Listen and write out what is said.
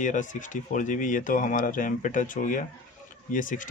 ये रहा 64 GB, ये तो हमारा रैम पे टच हो गया, ये 60।